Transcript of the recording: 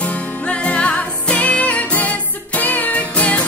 But I see you disappear again.